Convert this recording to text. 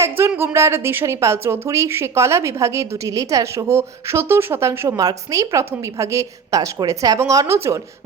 একজন গুমরার দিশানি পাল চৌধুরী, সে কলা বিভাগে দুটি লিটার সহ 70% মার্কস নিয়ে প্রথম বিভাগে পাশ করেছে এবং অন্যজন।